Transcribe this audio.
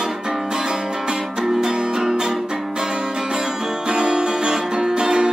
(no speech)